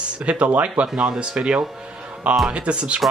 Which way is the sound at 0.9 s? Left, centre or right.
Centre.